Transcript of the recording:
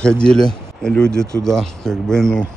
Ходили люди туда, как бы, ну,